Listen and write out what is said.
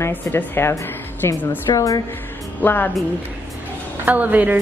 Nice to just have James in the stroller, lobby, elevator.